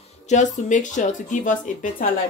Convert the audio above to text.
Just to make sure to give us a better life.